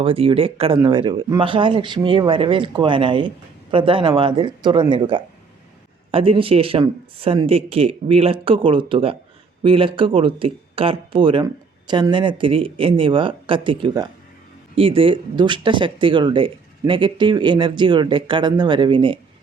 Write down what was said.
ഭഗവതിയുടെ കടന്നുവരവ്. മഹാലക്ഷ്മിയെ വരവേൽക്കുവാനായി പ്രധാന വാതിൽ തുറന്നിടുക. അതിനുശേഷം സന്ധ്യയ്ക്ക് വിളക്ക് കൊളുത്തുക. വിളക്ക് കൊളുത്തി കർപ്പൂരം, ചന്ദനത്തിരി എന്നിവ കത്തിക്കുക. ഇത് ദുഷ്ടശക്തികളുടെ, നെഗറ്റീവ് എനർജികളുടെ കടന്നുവരവിനെ.